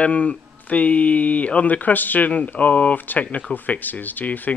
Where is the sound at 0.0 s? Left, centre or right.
Left.